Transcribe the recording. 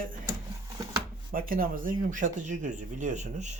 Makinamızın yumuşatıcı gözü biliyorsunuz.